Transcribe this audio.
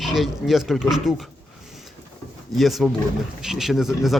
Ще несколько штук є свободних. Ще не.